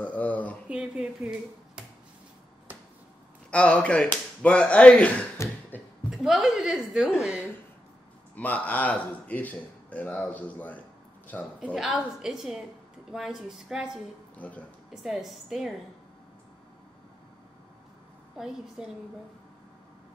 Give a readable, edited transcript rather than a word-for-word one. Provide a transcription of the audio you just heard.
Period, period, period. Oh, okay. But hey. What was you just doing? My eyes was itching, and I was just like trying to focus. If your eyes was itching, why didn't you scratch it? Okay. Instead of staring. Why you keep staring at me, bro?